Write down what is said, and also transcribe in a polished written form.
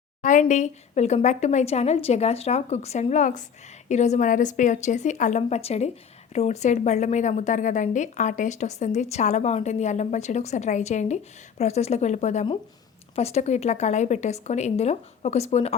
Hi అండి, welcome back to my channel Jagas Rao cooks and vlogs. ఈరోజు మన recipe వచ్చేసి అల్లం పచ్చడి. రోడ్ సైడ్ బళ్ళ మీద అమ్ముతారు కదండి, ఆ టేస్ట్ వస్తుంది, చాలా బాగుంటుంది అల్లం పచ్చడి. ఒకసారి ట్రై చేయండి. ప్రాసెస్లోకి వెళ్ళిపోదాము. ఫస్ట్ ఒక ఇట్లా కళాయి పెట్టేసుకొని ఇందులో ఒక స్పూన్